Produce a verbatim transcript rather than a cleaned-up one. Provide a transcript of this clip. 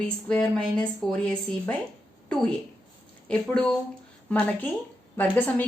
B square minus four AC by two A. ఎప్పుడు మనకి వర్గ సమీ.